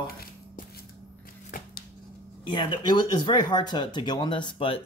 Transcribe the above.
Yeah, it was very hard to go on this, but